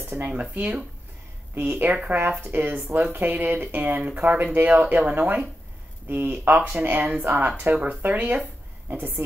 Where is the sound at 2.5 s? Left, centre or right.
Right.